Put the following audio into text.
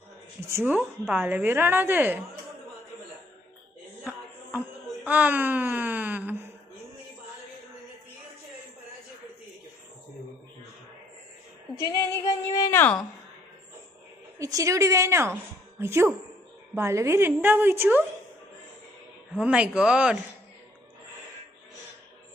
ഇച്ചു, ബാലവീറാണത്. ഇച്ചുവിന് എനിക്ക് കഞ്ഞി വേണോ? ഇച്ചിരി കൂടി വേണോ? അയ്യോ, ബാലവീർ ഉണ്ടാവോ ഇച്ചു? Oh my God.